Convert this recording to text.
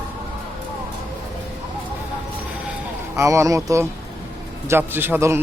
আমার মতো যাত্রী সাধারণ।